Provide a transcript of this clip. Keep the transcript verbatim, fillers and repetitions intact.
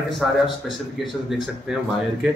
सारे आप स्पेसिफिकेशंस देख सकते हैं वायर के।